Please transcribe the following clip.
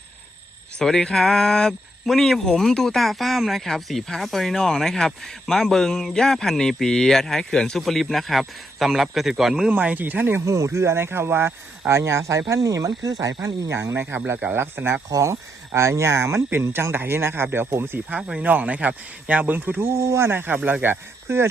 สวัสดีครับมื้อนี้ผมตูตาฟาร์มนะครับสีผ้าปอยน้องนะครับ มาเบิงหญ้าพันธุ์เนเปียท้ายเขื่อนซุปเปอร์ลิฟนะครับสำหรับเกษตรกรมือใหม่ที่ท่านในหูเทือนะครับว่าหญ้าสายพันธุ์นี้มันคือสายพันธุ์อีหยังนะครับแล้วก็ลักษณะของ หญ้ามันเป็นจังใดนะครับ เดี๋ยวผมสีผ้าปอยน้องนะครับหญ้าเบิงทั่วๆนะครับแล้วก็เพื่อ